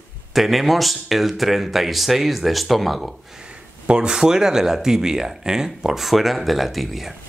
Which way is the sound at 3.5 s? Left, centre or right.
Centre.